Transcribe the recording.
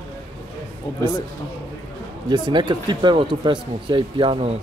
Jesi nekad ti pevao tu pesmu Hey Piano?